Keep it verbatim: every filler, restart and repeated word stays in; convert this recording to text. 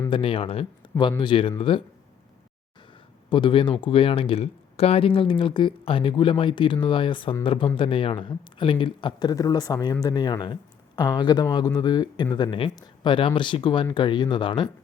തന്നെയാണ് വന്നു ചേരുന്നത്. പൊതുവെ നോക്കുകയാണെങ്കിൽ കാര്യങ്ങൾ നിങ്ങൾക്ക് അനുകൂലമായി തീരുന്നതായ സന്ദർഭം തന്നെയാണ്, അല്ലെങ്കിൽ അത്തരത്തിലുള്ള സമയം തന്നെയാണ് ആഗതമാകുന്നത് എന്ന് തന്നെ പരാമർശിക്കുവാൻ കഴിയുന്നതാണ്.